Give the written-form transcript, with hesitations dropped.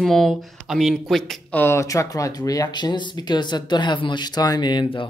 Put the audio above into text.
Small, I mean quick track ride reactions because I don't have much time and.